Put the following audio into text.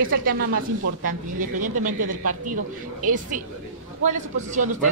Es el tema más importante, independientemente del partido. Sí, ¿cuál es su posición?